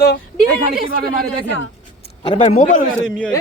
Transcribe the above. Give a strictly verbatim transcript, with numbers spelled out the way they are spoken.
এখানে কিভাবে মারে দেখেন। আরে ভাই, মোবাইল।